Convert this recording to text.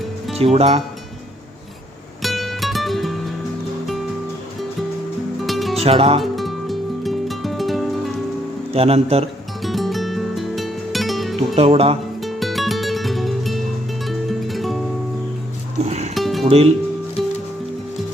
चिवडा, छडा, त्यानंतर तुटवडा. पुढील.